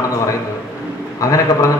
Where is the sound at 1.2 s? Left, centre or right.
Left.